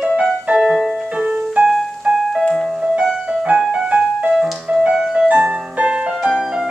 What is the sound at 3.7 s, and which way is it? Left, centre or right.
Music, centre.